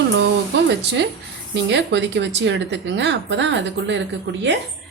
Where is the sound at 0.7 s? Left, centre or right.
Right.